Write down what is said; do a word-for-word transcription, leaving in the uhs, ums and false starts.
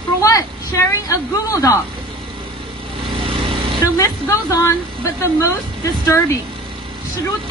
For what? Sharing a Google Doc. The list goes on, but the most disturbing. Shruti.